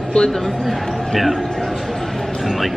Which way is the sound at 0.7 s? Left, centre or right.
Centre.